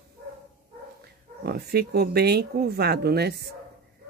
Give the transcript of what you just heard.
Ó, ficou bem curvado, né?